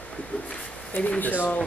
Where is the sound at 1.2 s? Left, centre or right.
Left.